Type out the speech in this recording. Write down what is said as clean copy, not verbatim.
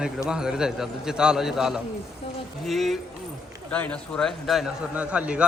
इकडं माघारी जायचं आपलं, जिथं आला जिथं आला. ही डायनासोर आहे, डायनासोरनं खाल्ली.